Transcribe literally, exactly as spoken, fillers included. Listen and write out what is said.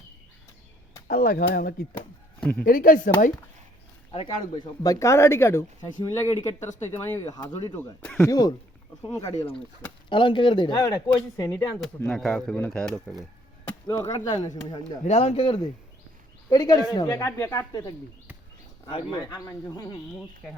আল্লাহ খায় আমরা কিতাম। এডি কাটছে ভাই। আরে কাটুক ভাই সব। ভাই কার আডি কাটু? শিমিল লাগে এডি কাটতে রাস্তাইতে মানে হাজরি টোকায়। শিমুল ফোন কাটিয়ে এলাম আজকে। আলান কে করে দে এটা। হ্যাঁ বেটা কইছি সেনিটা আনতো। না খা খাবো না, খায়া লোক খাবে। লো কাট যায় না শিমিল হান্ডা। এটা আলান কে করে দে। এডি কাটিস না ভাই। কাটবি, কাটতে থাকবি। আর আর মান মুখ।